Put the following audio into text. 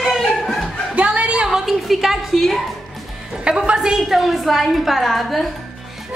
Galerinha, eu vou ter que ficar aqui. Eu vou fazer então um slime parada.